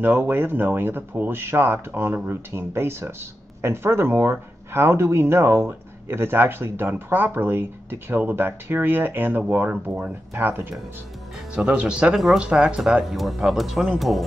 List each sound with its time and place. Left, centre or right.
0.0 s speech: right
11.5 s speech: centre